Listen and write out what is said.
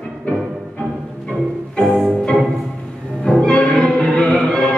(no speech)